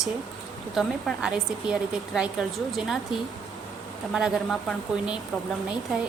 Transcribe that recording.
છે. તો તમે પણ આ રેસીપી આ રીતે ટ્રાય કરજો, જેનાથી તમારા ઘરમાં પણ કોઈને પ્રોબ્લેમ નહીં થાય.